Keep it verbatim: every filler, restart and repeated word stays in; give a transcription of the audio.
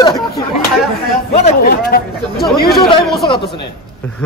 まだちょっと入場だいぶ遅かったですね。